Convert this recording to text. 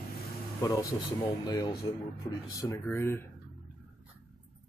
But also some old nails that were pretty disintegrated.